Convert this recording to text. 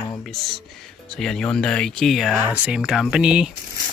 Mobis. So yan, Hyundai, Kia, same company.